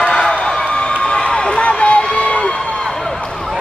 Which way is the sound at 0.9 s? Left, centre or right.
Left.